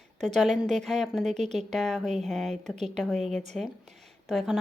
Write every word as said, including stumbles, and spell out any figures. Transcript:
তো চলেন দেখাই আপনাদেরকে কেকটা হয়ে, হ্যাঁ তো কেকটা হয়ে গেছে। তো এখন।